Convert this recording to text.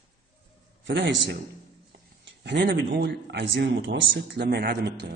فده هيساوي، إحنا هنا بنقول عايزين المتوسط لما ينعدم التيار.